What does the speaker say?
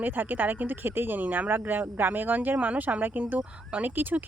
থাকে তারা কিন্তু খেতেই জানি না। আমরা গ্রামে গঞ্জের মানুষ, আমরা কিন্তু অনেক কিছু।